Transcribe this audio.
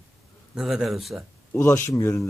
Ne kadar olsa. Ulaşım yönünden.